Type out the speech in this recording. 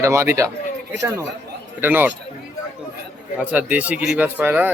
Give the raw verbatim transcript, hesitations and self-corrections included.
এটা মাদিটা? এটা নয়। এটা নট. আচ্ছা, দেশি গিরিবাজ পায়রা।